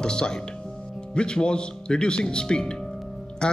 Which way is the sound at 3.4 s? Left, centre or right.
Centre.